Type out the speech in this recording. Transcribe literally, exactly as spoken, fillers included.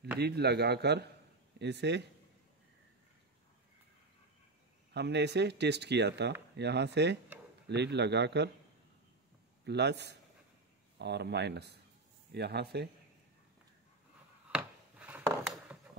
Lead लगाकर इसे हमने इसे टेस्ट किया था। यहाँ से लीड लगाकर प्लस और माइनस यहाँ से।